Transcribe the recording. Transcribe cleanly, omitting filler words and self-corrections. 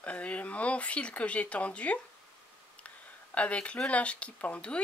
Mon fil que j'ai tendu avec le linge qui pendouille.